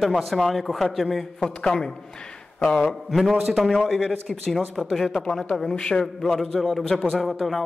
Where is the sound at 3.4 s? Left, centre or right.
Centre.